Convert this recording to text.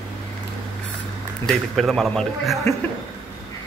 இந்த இதுக்கு பேர் தான் மலை மாடு.